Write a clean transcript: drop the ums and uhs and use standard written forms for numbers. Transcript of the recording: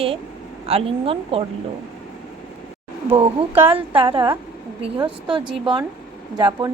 আলিঙ্গন করল। বহুকাল তারা গৃহস্থ জীবন যাপন।